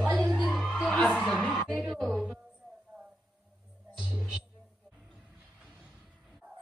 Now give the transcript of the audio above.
अलिकति।